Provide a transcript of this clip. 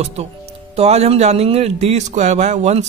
दोस्तों, तो आज हम जानेंगे d² by 1